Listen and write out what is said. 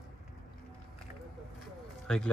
Réglage.